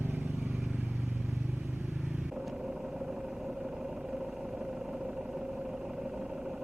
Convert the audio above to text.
(no speech)